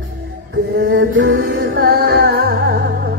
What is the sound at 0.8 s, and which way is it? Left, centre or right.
Music, right.